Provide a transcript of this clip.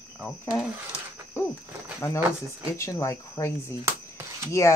Okay. Ooh, my nose is itching like crazy. Yeah.